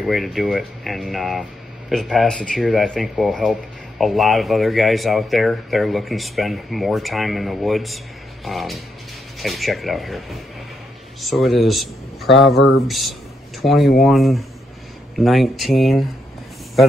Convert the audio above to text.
Way to do it. And there's a passage here that I think will help a lot of other guys out there that are looking to spend more time in the woods. Have you check it out here. So it is Proverbs 21:19.